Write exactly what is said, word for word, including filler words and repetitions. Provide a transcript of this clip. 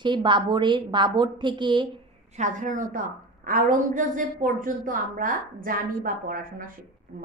সেই বাবরের বাবর থেকে সাধারণত আওরঙ্গজেব পর্যন্ত আমরা জানি বা পড়াশোনা।